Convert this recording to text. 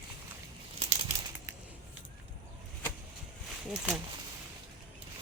ঠিক আছে।